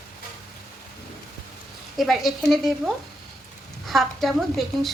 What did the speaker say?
এবার এখানে দেব হাফ চামচ বেকিং।